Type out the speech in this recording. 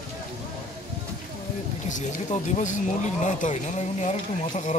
PTC আজকে তাও দেবাশিস মৌলিক নাই, তাই না উনি আর একটু মাথা খারাপ।